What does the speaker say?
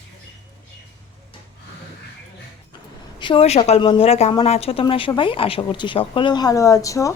শুভ সকাল বন্ধুরা, কেমন আছো তোমরা সবাই? আশা করছি সকলে ভালো আছো।